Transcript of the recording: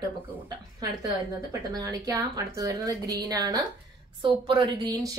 നമുക്ക് കൂട്ടാം. അടുത്ത് വരുന്നത് പെട്ടെന്ന് കാണിക്കാം. അടുത്ത് വരുന്നത് ഗ്രീൻ ആണ്. സൂപ്പർ ഒരു ഗ്രീൻ.